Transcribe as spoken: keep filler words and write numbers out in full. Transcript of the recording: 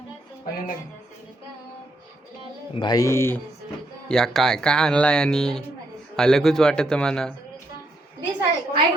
भाई, या काय काय आणलाय आणि अलगच वाटत म्हणा.